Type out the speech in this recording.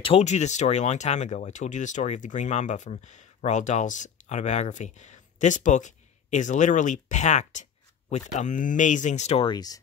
I told you this story a long time ago. I told you the story of the Green Mamba from Roald Dahl's autobiography. This book is literally packed with amazing stories.